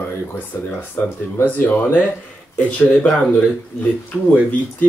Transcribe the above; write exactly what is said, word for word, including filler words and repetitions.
In questa devastante invasione e celebrando le, le tue vittime.